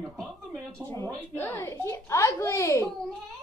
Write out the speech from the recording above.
Above the mantle right now. Ugh, he ugly.